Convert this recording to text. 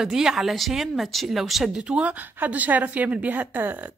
دي علشان ما لو شدتوها محدش هيعرف يعمل بيها.